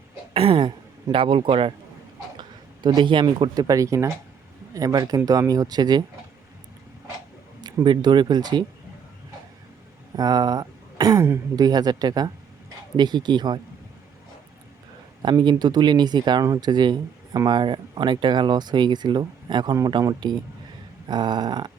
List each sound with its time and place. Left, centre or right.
1.1 s a man's voice: right
2.4 s speech: right
7.9 s speech: right
10.2 s speech: right
15.2 s speech: right
16.4 s speech: right